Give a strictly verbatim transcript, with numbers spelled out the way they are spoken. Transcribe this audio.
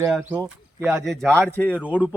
રહ્યા છો કે આ જે ઝાડ છે એ રોડ ઉપર.